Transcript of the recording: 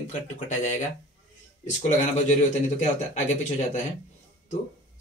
Cut to कटा जाएगा। इसको लगाना बहुत जरूरी होता है, नहीं तो क्या होता है आगे पीछे हो जाता है। तो।